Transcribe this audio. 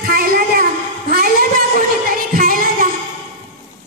खायला द्या, खायला द्या, कोणीतरी खायला द्या.